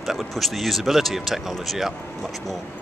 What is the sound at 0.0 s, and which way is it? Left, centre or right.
Speech, centre.